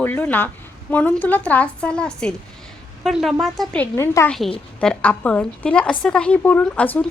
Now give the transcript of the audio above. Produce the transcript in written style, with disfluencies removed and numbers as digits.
बोललो ना, म्हणून तुला त्रास झाला असेल. पण रमा आता प्रेग्नंट आहे, तर आपण तिला असं काही बोलून अजून.